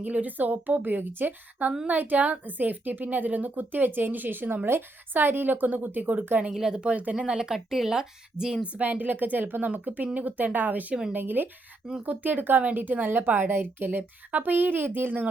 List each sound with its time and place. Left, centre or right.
0.0 s a woman's voice: right
6.5 s speech: centre
6.9 s speech: right
7.3 s speech: centre
8.8 s a woman's voice: right